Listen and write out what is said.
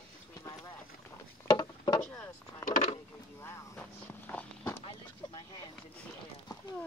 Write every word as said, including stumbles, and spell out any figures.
Between my legs. Just trying to figure you out. I lifted my hands into the air.